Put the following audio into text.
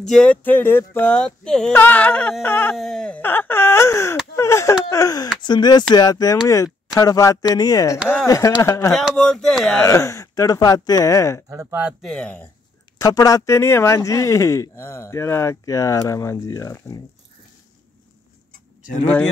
जे तड़पाते हैं। संदेश से आते हैं मुझे, तड़पाते नहीं है। हाँ, क्या बोलते हैं यार? तड़पाते हैं। तड़पाते हैं, थपड़ाते नहीं है मान जी। हाँ। यार क्या रहा मान जी आपने।